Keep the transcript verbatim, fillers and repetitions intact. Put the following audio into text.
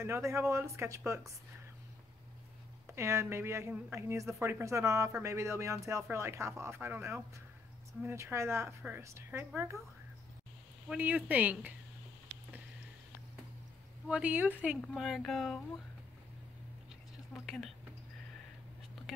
I know they have a lot of sketchbooks, and maybe I can I can use the forty percent off, or maybe they'll be on sale for like half off. I don't know. So I'm gonna try that first. Right, Margot? What do you think? What do you think, Margot? She's just looking, just looking.